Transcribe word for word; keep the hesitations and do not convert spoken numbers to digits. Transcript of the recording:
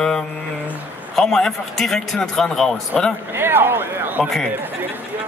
Ähm, hau mal einfach direkt hinten dran raus, oder? Okay.